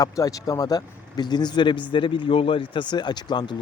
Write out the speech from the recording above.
Yaptığı açıklamada bildiğiniz üzere bizlere bir yol haritası açıklandı.